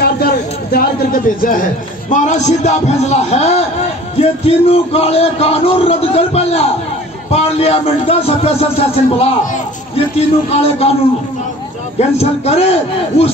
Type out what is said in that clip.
तैयार करके भेजा है। हमारा सीधा फैसला है, ये तीनों काले कानून रद्द कर पहले पार्लियामेंट का स्पेशल सेशन बुला, ये तीनों काले कानून कैंसिल करे। उस।